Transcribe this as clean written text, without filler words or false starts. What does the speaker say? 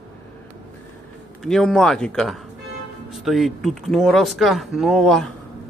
Пневматика стоїть тут кноровська, нова.